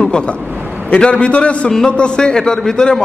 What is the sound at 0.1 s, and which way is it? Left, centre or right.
A man's voice, left.